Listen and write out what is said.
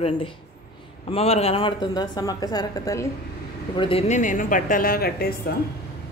చూడండి, అమ్మవారు కనబడుతుందా సమ్మక్క సారక్క తల్లి. ఇప్పుడు దీన్ని నేను బట్టలా కట్టేస్తాను.